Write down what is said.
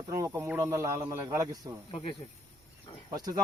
మాత్రం ఒక 300-400 ఎకరాలకు ఇస్తున్నాం. Okay sir. First.